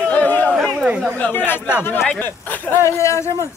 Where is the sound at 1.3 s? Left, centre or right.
Left.